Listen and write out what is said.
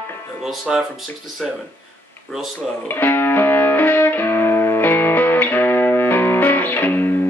That little slide from 6 to 7, real slow.